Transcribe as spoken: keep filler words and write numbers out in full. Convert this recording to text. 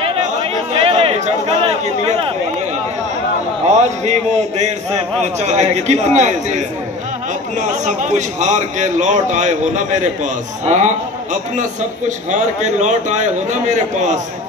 आज मिलना था बिछड़ जाने की नीयत को हमें, आज भी वो देर से पहुंचा है कितना तेज है। अपना सब कुछ हार के लौट आए हो ना मेरे पास, अपना सब कुछ हार के लौट आए हो ना मेरे पास।